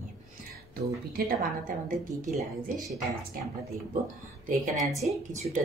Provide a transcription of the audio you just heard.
তো পিঠেটা বানাতে আমাদের কি কি লাগছে সেটা আজকে আমরা দেখব। তো এখানে আছে কিছুটা